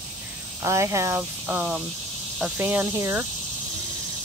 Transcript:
I have a fan here.